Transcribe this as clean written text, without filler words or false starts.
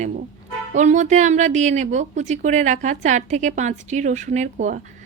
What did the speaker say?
নেব। ওর মধ্যে আমরা দিয়ে নেব কুচি করে রাখা 4 থেকে 5টি রসুনের কোয়া।